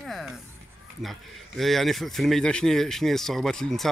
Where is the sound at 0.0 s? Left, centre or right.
Centre.